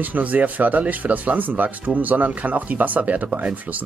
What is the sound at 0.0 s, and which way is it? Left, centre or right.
Speech, right.